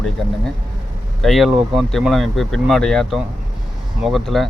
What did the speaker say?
கண்ணுங்க. கையால் ஊக்கம், திமிழமைப்பு, பின்மாடு ஏற்றம், முகத்தில்.